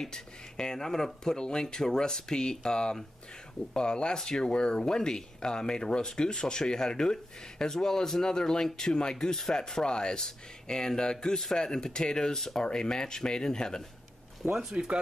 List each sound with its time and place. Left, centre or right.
0.0 s speech: left
14.4 s speech: centre